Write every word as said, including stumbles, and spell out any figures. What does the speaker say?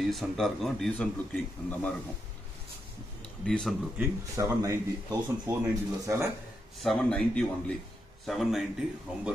டீசெண்டாக இருக்கும், decent looking இந்த மாதிரி இருக்கும். Decent looking seven ninety, thousand four நைன்ட்டியில் சேலை seven ninety only, seven ninety ரொம்ப.